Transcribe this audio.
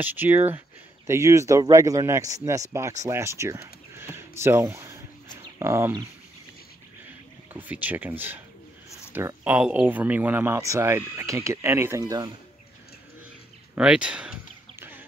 Year. They used the regular nest box last year. So, goofy chickens. They're all over me when I'm outside. I can't get anything done. Right?